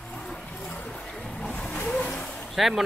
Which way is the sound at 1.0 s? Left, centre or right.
Centre.